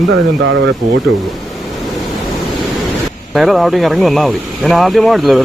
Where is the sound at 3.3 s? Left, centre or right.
Centre.